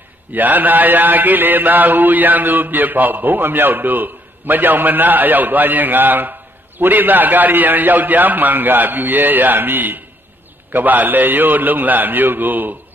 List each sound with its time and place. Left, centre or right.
0.3 s mantra: right